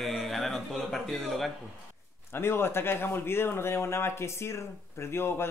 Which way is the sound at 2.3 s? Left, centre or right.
Left.